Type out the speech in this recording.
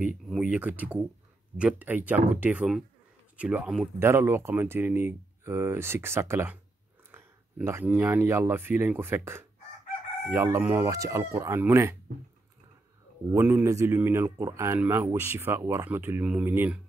Mu yëkkatiku jot ay càkku téefam ci lu amut dara loo xamante ne ni sikk sàkk la, ndax ñaan Yàlla fii lañ ko fekk. Yàlla moo wax ci Alquran mu ne: wa nunazzilu min alquran ma huwa shifaa wa rahmatu lil muminin.